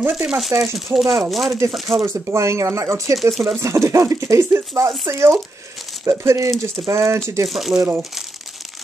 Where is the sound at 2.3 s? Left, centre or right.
Right.